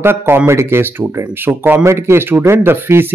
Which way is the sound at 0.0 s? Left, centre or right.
Right.